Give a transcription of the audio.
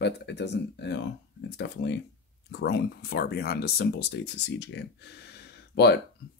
But it doesn't, you know, it's definitely grown far beyond a simple States of Siege game. But